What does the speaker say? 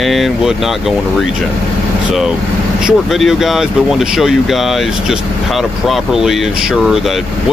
And would not go into regen. So, short video, guys, but I wanted to show you guys just how to properly ensure that